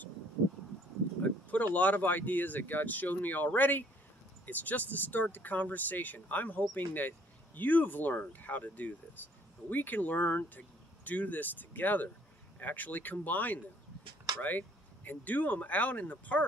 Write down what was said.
I put a lot of ideas that God showed me already. It's just to start the conversation. I'm hoping that you've learned how to do this. We can learn to do this together, actually combine them, right? And do them out in the park.